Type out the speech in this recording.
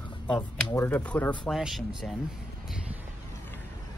Of in order to put our flashings in.